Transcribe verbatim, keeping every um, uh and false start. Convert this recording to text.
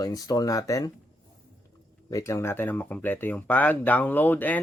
Install natin. Wait lang natin na makumpleto yung pag-download and